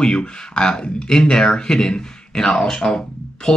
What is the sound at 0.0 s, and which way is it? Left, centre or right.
Speech, centre.